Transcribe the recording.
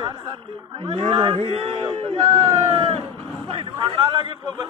Mail अभी।